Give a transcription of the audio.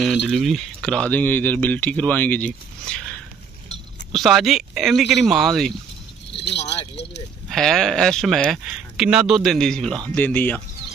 Delivery करा देंगे, इधर बिल्टी करवाएंगे जी। उस्ताद जी, ਇਹਦੀ ਕਿਹੜੀ ਮਾਂ ਦੀ? ਇਹਦੀ ਮਾਂ ਹੈਗੀ ਆ ਜੀ ਵਿੱਚ। ਹੈ, ਇਸ ਟਾਈਮ ਹੈ। ਕਿੰਨਾ ਦੁੱਧ ਦਿੰਦੀ ਸੀ ਭਲਾ, ਦਿੰਦੀ ਆ?